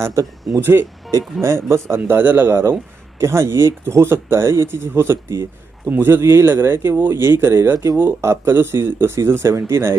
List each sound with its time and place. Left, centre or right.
0.0 s a man's voice: right
0.6 s a man's voice: right
2.0 s a man's voice: right